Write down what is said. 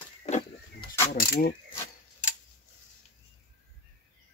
Lo ponemos por aquí.